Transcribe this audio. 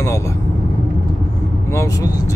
Каналы. Мына ушул.